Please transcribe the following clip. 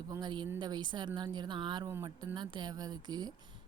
போங்க. அது எந்த வயசாக இருந்தாலும் சரி தான், ஆர்வம் மட்டும்தான் தேவை அதுக்கு.